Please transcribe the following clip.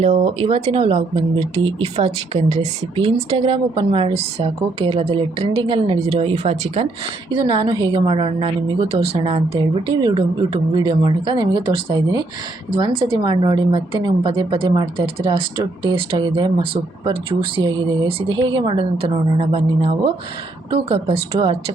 Hello, ಇವತ್ತಿನ vlog ಬಂದ್ಬಿಟ್ಟು ಇಫಾ chicken recipe. Instagram open ಮಾಡಿ ಸಾಕು, ಕೇರಳದಲ್ಲಿ ಟ್ರೆಂಡಿಂಗಲ್ಲಿ ನಡೆದಿರೋ ಇಫಾ ಚಿಕನ್ ಇದು ನಾನು ಹೇಗೆ ಮಾಡೋಣ, ನಿಮಗೂ ತೋರಿಸೋಣ ಅಂತ ಹೇಳ್ಬಿಟ್ಟು ಯೂಟ್ಯೂಬ್ ವೀಡಿಯೋ ಮೂಲಕ ನಿಮಗೆ ತೋರಿಸ್ತಾ ಇದ್ದೀನಿ. ಇದು ಒಂದು ಸತಿ ಮಾಡಿ ನೋಡಿ, ಮತ್ತೆ ನೀವು ಪದೇ ಪದೇ ಮಾಡ್ತಾ ಇರ್ತೀರ, ಅಷ್ಟು ಟೇಸ್ಟಾಗಿದೆ, ಸೂಪರ್ ಜ್ಯೂಸಿಯಾಗಿದೆ ಗೈಸ್. ಇದು ಹೇಗೆ ಮಾಡೋದಂತ ನೋಡೋಣ ಬನ್ನಿ. ನಾವು 2 ಕಪ್ಪಷ್ಟು ಅಚ್ಚ.